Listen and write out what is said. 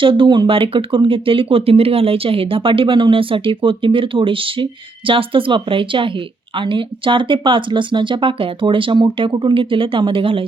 धुवून बारीक कट करून घेतलेली कोथिंबीर घालायची आहे. धपाटी बनवण्यासाठी कोथिंबीर थोडीशी जास्तच वापरायची आहे आणि 4 ते 5 लसणाच्या पाकळ्या थोड्याशा मोठ्या कुटून घेतलेल्या त्यामध्ये घालायच्या.